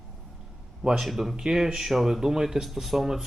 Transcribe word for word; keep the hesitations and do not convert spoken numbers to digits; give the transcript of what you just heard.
Ваші думки, що ви думаєте стосовно.